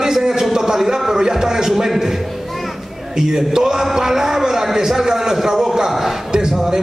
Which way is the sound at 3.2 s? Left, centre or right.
Centre.